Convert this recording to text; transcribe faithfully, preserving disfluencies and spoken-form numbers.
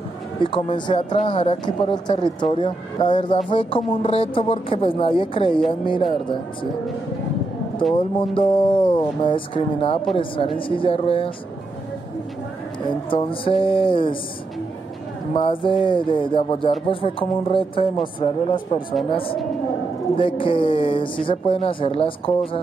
Y comencé a trabajar aquí por el territorio. La verdad fue como un reto porque pues nadie creía en mí, la verdad, ¿sí? Todo el mundo me discriminaba por estar en silla de ruedas. Entonces, más de, de, de apoyar, pues fue como un reto de mostrarle a las personas de que sí se pueden hacer las cosas.